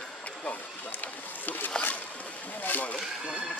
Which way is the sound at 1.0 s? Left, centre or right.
Left.